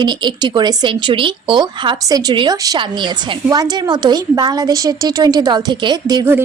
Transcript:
তিনি একটি করে সেঞ্চুরি ও হাফ সেঞ্চুরিরও স্বাদ নিয়েছেন। ওয়ানডের মতোই বাংলাদেশের টি-20 দল থেকে দীর্ঘদিন।